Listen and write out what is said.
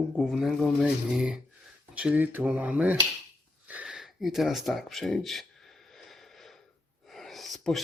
Głównego menu, czyli tu mamy. I teraz tak, przejdź.